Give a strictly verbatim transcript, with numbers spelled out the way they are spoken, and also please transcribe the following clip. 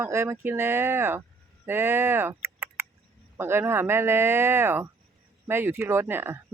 บังเอิญมากินแล้วเร็ว บังเอิญมาหาแม่แล้ว แม่อยู่ที่รถเนี่ย